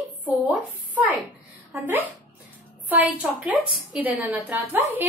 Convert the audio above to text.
4, 5 ಅಂದ್ರೆ 5 ಚಾಕ್ಲೇಟ್ಸ್ ಇದೆ ನನ್ನ ಹತ್ರ, ಅಥವಾ.